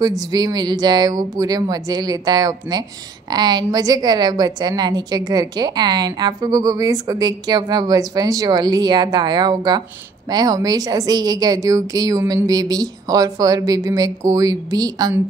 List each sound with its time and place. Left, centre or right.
0.3 s a woman's voice: centre